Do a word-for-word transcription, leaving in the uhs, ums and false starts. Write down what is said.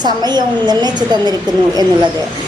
സമയവും നിർണയിച്ചു തന്നിരിക്കുന്നു എന്നുള്ളത്.